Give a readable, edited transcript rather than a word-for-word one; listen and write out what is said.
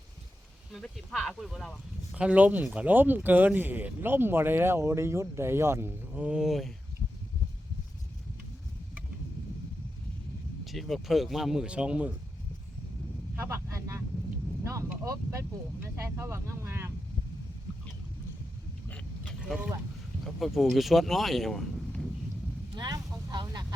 มันไปถิ่มผ้ากูหรือบ่เราอะ คันลมก็ลมเกินเหตุ ลมบ่ได้แล้ว บ่ได้หยุดได้หย่อน โอ้ย สิบักเพิกมามื้อสองมื้อ เขาบักอันนะ น้องบ่อบไปปลูกนะใช่ เขาว่างามๆ เขาว่า เขาไปปลูกอยู่สวนอ้อยหยังวะ งามของเขาน่ะ เข